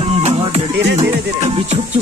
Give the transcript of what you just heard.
धीरे धीरे धीरे।